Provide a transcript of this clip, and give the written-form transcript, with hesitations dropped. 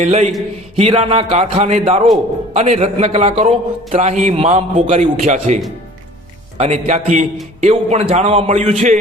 લઈ હીરાના કારખાનેદારો અને રત્ન કલાકારો ત્રાહિમામ પોકારી ઉઠ્યા છે. અને ત્યાંથી એવું પણ જાણવા મળ્યું છે.